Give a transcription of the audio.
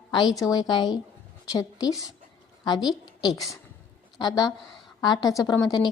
आईचं वय काय आहे? 36 अधिक एक्स. आता आठाचं प्रमाण त्यांनी.